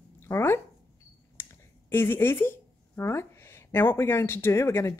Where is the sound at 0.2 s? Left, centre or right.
Left.